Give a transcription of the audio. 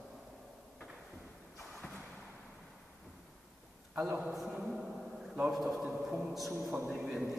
Alle Hoffnung läuft auf den Punkt zu, von dem wir in